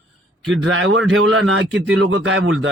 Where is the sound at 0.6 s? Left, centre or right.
Right.